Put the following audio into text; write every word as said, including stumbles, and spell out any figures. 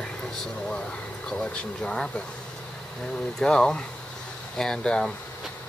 This little uh, collection jar, but there we go. And um,